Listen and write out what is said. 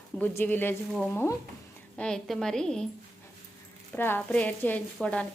బుజ్జి village home. అయితే మరి prayer చేయించుకోవడానికి.